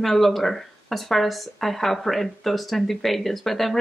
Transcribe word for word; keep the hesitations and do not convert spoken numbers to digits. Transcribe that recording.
Lover, as far as I have read those twenty pages, but I'm